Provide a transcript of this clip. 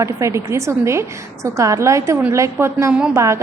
45 degrees ఉంది. So కార్లో అయితే ఉండలేకపోతున్నాము బాగా.